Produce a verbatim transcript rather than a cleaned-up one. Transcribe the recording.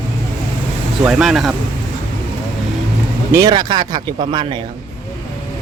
สวยมากนะครับ นี้ราคาถักอยู่ประมาณไหนครับ